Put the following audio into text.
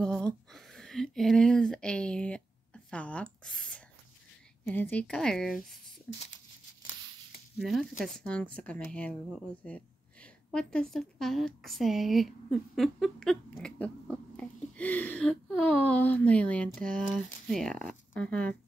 It is a fox. And it's 8 colors. Now I got this song stuck on my head. What was it? What does the fox say? God. Oh, my Lanta. Yeah. Uh-huh.